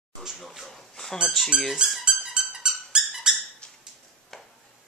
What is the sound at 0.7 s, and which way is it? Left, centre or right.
Speech, centre.